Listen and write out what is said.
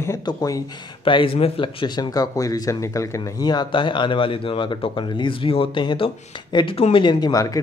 हैं, तो कोई प्राइस में फ्लक्चुएशन का कोई रीजन निकल के नहीं आता है। आने वाले दिनों में अगर टोकन रिलीज भी होते हैं तो 82 मिलियन की मार्केट।